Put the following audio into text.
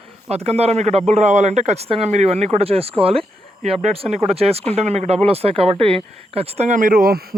పథకం ద్వారా మీకు డబ్బులు రావాలంటే ఖచ్చితంగా మీరు ఇవన్నీ కూడా చేసుకోవాలి. ఈ అప్డేట్స్ అన్ని కూడా చేసుకుంటేనే మీకు డబ్బులు వస్తాయి. కాబట్టి ఖచ్చితంగా మీరు.